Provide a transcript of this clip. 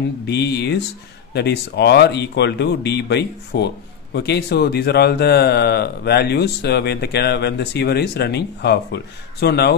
D is, that is R equal to D by 4. Okay, so these are all the values when the sewer is running half full. So now